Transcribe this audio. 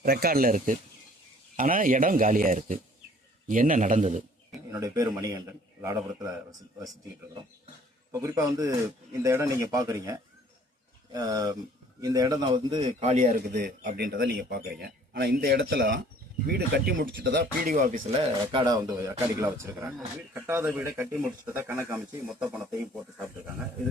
ரெக்கார்டில் இருக்குது, ஆனால் இடம் காலியாக இருக்குது. என்ன நடந்தது? என்னுடைய பேர் மணிகண்டன், லாடபுரத்தில் வசிச்சுக்கிட்டு இருக்கிறோம். இப்போ குறிப்பாக வந்து இந்த இடம் நீங்கள் பார்க்குறீங்க. இந்த இடம் தான் வந்து காலியாக இருக்குது அப்படின்றத நீங்கள் பார்க்குறீங்க. ஆனால் இந்த இடத்துல தான் வீடு கட்டி முடிச்சுட்டு தான் பிடிஓ ஆஃபீஸில் ரெக்கார்டாக வந்து ரெக்கார்டிங்களாக வச்சுருக்கிறாங்க. வீடு கட்டாத வீடை கட்டி முடிச்சுட்டு தான் கணக்கு அமைச்சு மொத்த பணத்தையும் போட்டு சாப்பிட்ருக்காங்க. இது.